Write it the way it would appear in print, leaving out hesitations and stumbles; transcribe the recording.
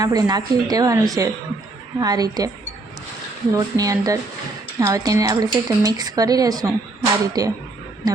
આપણે નાખી દેવાનું છે આ રીતે લોટની અંદર. હવે તેને આપણે છે તે મિક્સ કરી લેશું આ રીતે.